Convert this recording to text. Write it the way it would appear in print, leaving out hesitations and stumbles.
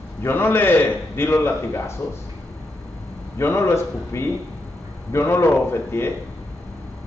Yo no le di los latigazos. Yo no lo escupí. Yo no lo bofeteé.